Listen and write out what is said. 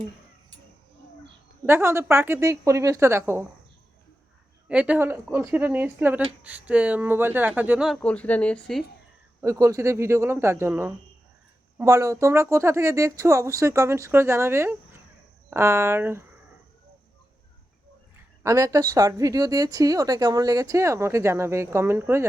দেখো আমাদের প্রাকৃতিক পরিবেশটা দেখো। এটা হলো কলসিটা নিয়ে এসেছিলাম, এটা মোবাইলটা রাখার জন্য, আর কলসিটা নিয়ে এসেছি, ওই কলসিতে ভিডিও করলাম তার জন্য। বলো তোমরা কোথা থেকে দেখছো অবশ্যই কমেন্টস করে জানাবে। আর আমি একটা শর্ট ভিডিও দিয়েছি, ওটা কেমন লেগেছে আমাকে জানাবে কমেন্ট করে।